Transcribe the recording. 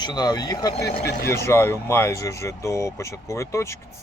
Починаю їхати, під'їжджаю майже вже до початкової точки.